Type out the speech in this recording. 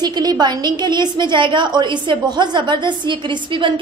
Basically binding के लिए इसमें जाएगा और इससे बहुत ज़बरदस्त ये क्रिस्पी बन।